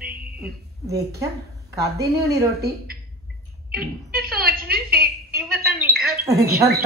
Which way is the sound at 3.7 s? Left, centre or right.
Right.